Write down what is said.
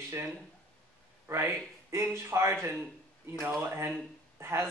Right? In charge and, you know, and has